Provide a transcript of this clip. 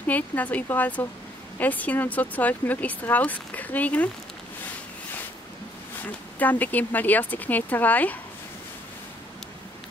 Kneten, also überall so Ästchen und so Zeug möglichst rauskriegen. Und dann beginnt mal die erste Kneterei.